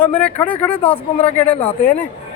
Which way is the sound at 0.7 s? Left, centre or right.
Left.